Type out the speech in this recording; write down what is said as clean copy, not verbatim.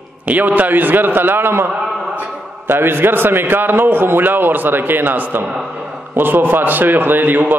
یو تعویذګر ته لاړم، تعویذګر سره مې کار نه و، خو مولا ورسره کېناستم. اوس وفات شوی، خدای دې وبخښي.